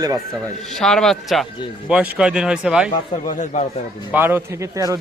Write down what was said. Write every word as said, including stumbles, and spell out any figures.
বাচ্চা ভাই। ষাঁড় বাচ্চা। জি, জি। বয়স কয়দিন হয়েছে ভাই? বাচ্চার বয়স আজ বারো তেরো দিন। বারো থেকে তেরো।